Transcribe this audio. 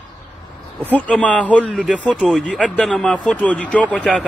O fuɗɗo ma hollude fotooji, addana ma fotooji cooko caaka.